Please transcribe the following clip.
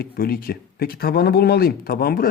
Bölü 2. Peki tabanı bulmalıyım. Taban burası.